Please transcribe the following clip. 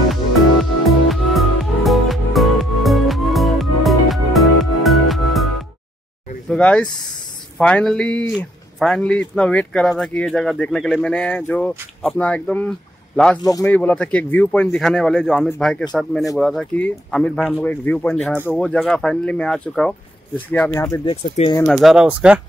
तो guys finally इतना wait कर रहा था कि ये जगह देखने के लिए। मैंने जो अपना एकदम लास्ट ब्लॉग में ही बोला था कि एक व्यू पॉइंट दिखाने वाले, जो अमित भाई के साथ मैंने बोला था कि अमित भाई हम लोग एक व्यू पॉइंट दिखाना, तो वो जगह फाइनली मैं आ चुका हूँ, जिसकी आप यहाँ पे देख सकते हैं नज़ारा उसका।